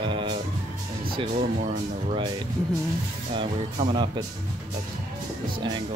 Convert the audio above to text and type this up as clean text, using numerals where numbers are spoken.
You see it a little more on the right. We were coming up at this angle.